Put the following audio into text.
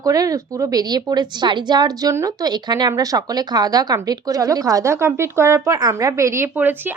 করে পুরো বেরিয়ে পড়েছি বাড়ি যাওয়ার জন্য। তো এখানে আমরা সকলে খাওয়া দাওয়া কমপ্লিট করে চলো, খাওয়া দাওয়া কমপ্লিট করার পর আমরা বেরিয়ে পড়েছি।